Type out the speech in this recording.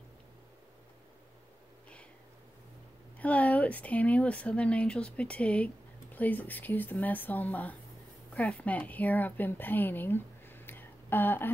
Hello, it's Tammy with Southern Angels Boutique. Please excuse the mess on my craft mat here. I've been painting. I